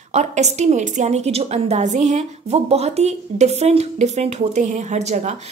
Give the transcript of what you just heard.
और एस्टिमेट्स यानी कि जो अंदाजे हैं वो बहुत ही डिफरेंट डिफरेंट होते हैं हर जगह।